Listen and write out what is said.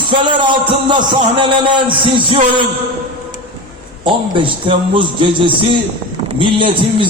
Altında sahnelenen sinsi oyun 15 Temmuz gecesi milletimiz.